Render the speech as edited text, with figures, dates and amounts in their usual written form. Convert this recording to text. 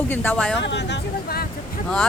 여긴 나와요? 찍어봐. 저 파도. 아.